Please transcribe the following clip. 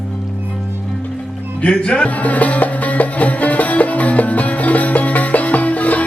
Gece.